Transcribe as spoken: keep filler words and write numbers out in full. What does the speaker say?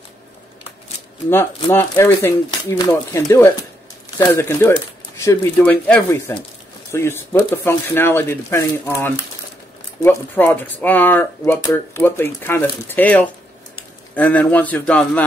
Not, not everything, even though it can do it, says it can do it, should be doing everything. So you split the functionality depending on what the projects are, what they're, what they kind of entail, and then once you've done that,